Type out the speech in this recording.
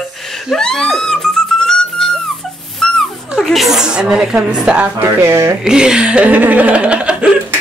And then it comes to aftercare.